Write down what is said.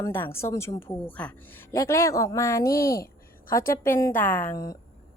ด่างส้มชมพูค่ะ แรกๆออกมานี่ เขาจะเป็นด่าง